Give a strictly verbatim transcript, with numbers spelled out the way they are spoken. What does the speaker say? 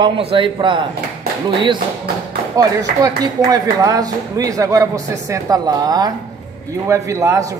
Palmas aí para Luísa. Olha, eu estou aqui com o Evilásio. Luísa, agora você senta lá e o Evilásio.